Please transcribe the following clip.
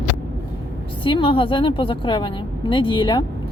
Всі магазини позакривані. Неділя.